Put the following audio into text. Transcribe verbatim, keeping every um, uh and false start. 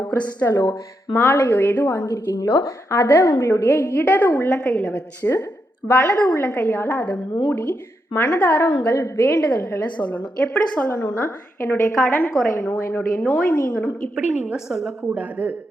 கிறிஸ்டலோ மாலையோ எது வாங்கியிருக்கீங்களோ அதை உங்களுடைய இடது உள்ளங்கையில் வச்சு வலது உள்ளங்கையால் அதை மூடி மனதார உங்கள் வேண்டுதல்களை சொல்லணும். எப்படி சொல்லணும்னா, என்னுடைய கடன் குறையணும், என்னுடைய நோய் நீங்கணும், இப்படி நீங்கள் சொல்லக்கூடாது.